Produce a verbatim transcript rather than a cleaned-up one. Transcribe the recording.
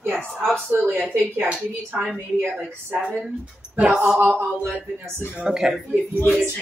Yes, absolutely. I think, yeah, give you time maybe at like seven, but Yes. I'll, I'll, I'll let Vanessa know Okay. if, if you get a chance.